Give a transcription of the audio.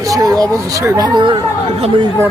সেই অবস্থা সেইভাবে এখানে।